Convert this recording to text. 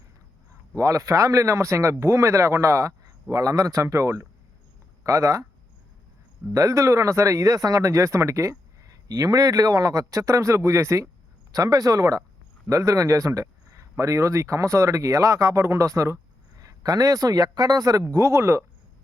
వాళ్ళ family members ఇంకా భూమి మీద లేకుండా వాళ్ళందరిని చంపేవాళ్ళు కాదా? దళితులు ఎవరైనా సరే ఇదే సంఘటన చేస్తే మటుకి ఇమీడియట్గా వాళ్ళని ఒక చిత్రహింసలకు గురి చేసి చంపేసేవాళ్ళు కూడా దళితులు కానీ చేస్తుంటే. మరి ఈరోజు ఈ కమ్మ సోదరుడికి ఎలా కాపాడుకుంటూ వస్తున్నారు? కనీసం ఎక్కడైనా సరే గూగుల్లో.